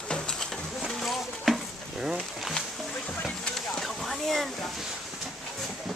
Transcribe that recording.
Yeah. Go on in.